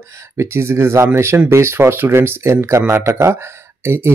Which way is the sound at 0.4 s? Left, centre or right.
Right.